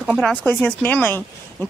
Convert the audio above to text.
Vou comprar umas coisinhas pra minha mãe.